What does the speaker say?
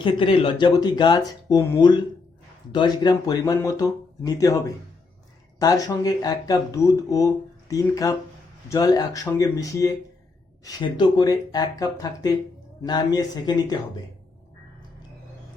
এক্ষেত্রে লজ্জাবতী গাছ ও মূল 10 গ্রাম পরিমাণ মতো নিতে হবে। তার সঙ্গে 1 কাপ দুধ ও 3 কাপ জল একসঙ্গে মিশিয়ে সেদ্ধ করে 1 কাপ থাকতে নামিয়ে সেঁকে নিতে হবে।